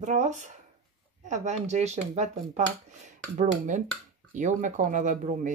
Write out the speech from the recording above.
Dras, edhe ngjeshim vetëm pak brumin, jo me konë edhe brumi.